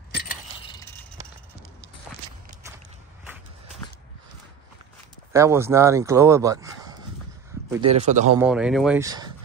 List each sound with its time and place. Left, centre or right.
0.1 s coin: left
5.3 s speech: centre
8.4 s speech: centre